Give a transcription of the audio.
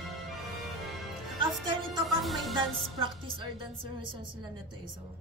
After nito, parang may dance practice or dance rehearsal sila nito eh. So,